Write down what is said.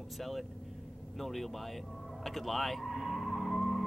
Sell it. Nobody will buy it. I could lie.